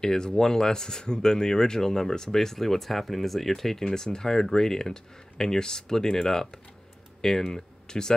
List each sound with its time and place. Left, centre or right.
0.0 s speech: centre